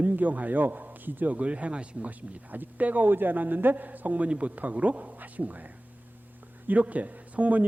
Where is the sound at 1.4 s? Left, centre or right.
Right.